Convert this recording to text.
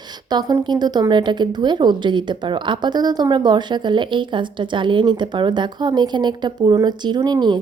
তখন কিন্তু তোমরা এটাকে ধুয়ে রোদ্রে দিতে পারো। আপাতত তোমরা বর্ষাকালে এই কাজটা চালিয়ে নিতে পারো। দেখো আমি এখানে একটা পুরনো চিরুনি নিয়ে।